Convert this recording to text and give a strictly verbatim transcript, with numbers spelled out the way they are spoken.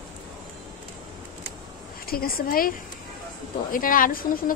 ঠিক আছে ভাই, তো এটার আরো সুন্দর সুন্দর।